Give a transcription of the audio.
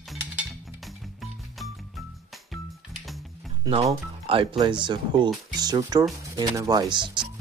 Now I place the whole structure in a vise.